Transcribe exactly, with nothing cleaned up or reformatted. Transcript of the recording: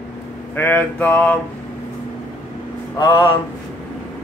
And, um, um,